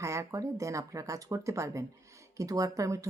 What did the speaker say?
Higher করে, দেন আপনারা কাজ করতে পারবেন। কিন্তু ওয়ার্ক পারমিট।